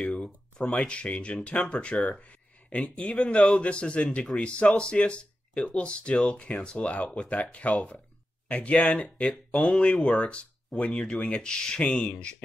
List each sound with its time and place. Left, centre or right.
0.1 s speech: left